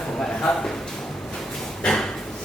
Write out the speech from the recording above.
ผมก่อนนะครับ